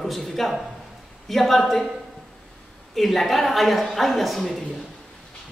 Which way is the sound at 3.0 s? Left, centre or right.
Centre.